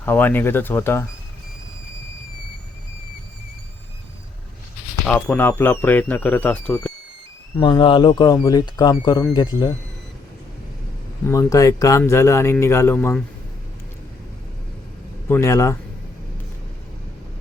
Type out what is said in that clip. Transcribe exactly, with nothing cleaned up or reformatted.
हवा निघतच होता. आपण आपला प्रयत्न करत असतो. मग आलो कळंबोलीत, काम करून घेतलं. मग काय, काम झालं आणि निघालो मग पुण्याला.